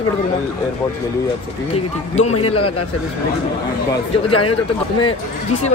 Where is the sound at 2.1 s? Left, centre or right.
Left.